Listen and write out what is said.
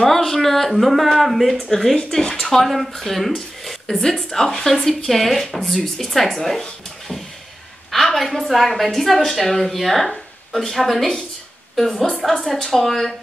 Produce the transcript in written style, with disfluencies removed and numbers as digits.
Orangene Nummer mit richtig tollem Print. Sitzt auch prinzipiell süß. Ich zeig's euch. Aber ich muss sagen, bei dieser Bestellung hier, und ich habe nicht bewusst aus der Tall